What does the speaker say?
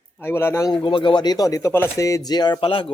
Ay, wala nang gumagawa dito. Dito pala si GR pala.